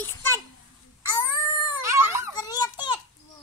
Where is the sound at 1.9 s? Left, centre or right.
Centre.